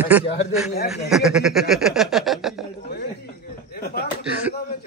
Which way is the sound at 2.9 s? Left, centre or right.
Left.